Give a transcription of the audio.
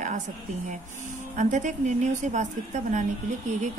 आ सकती हैं। अंततः एक निर्णय उसे वास्तविकता बनाने के लिए किए गए।